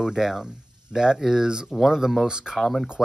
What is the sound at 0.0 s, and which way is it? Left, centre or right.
Speech, centre.